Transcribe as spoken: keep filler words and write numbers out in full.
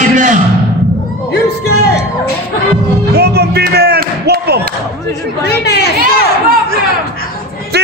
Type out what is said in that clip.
Now. You scared? Whoop him, V-Man! Whoop him! V-Man, yeah, whoop him!